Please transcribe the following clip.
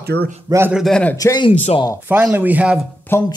rather than a chainsaw. Finally, we have